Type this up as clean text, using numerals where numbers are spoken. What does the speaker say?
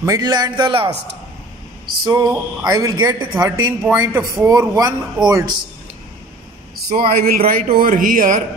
Middle and the last. So I will get 13.41 volts. So I will write over here.